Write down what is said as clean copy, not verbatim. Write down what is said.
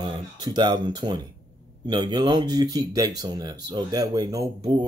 2020. You know, as long as you keep dates on that. So that way, no bull.